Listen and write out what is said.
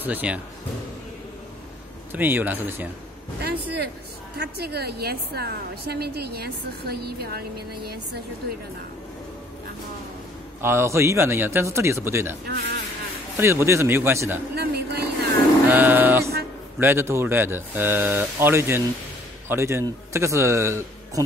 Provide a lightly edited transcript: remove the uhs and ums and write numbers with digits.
色的线，这边也有蓝色的线。但是它这个颜色啊，下面这个颜色和仪表里面的颜色是对着的，然后。啊，和仪表的一样，但是这里是不对的。这里是不对是没有关系的。那没关系的。 Red to red，origin，这个是。